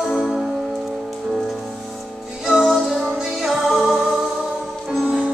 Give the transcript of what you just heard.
The old and the young.